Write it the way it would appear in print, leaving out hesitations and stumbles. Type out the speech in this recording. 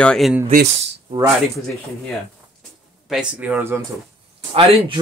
You're in this riding position here, basically horizontal. I didn't.